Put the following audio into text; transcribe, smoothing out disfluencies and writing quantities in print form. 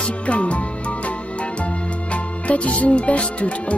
Hij kan. Dat hij zijn best doet om.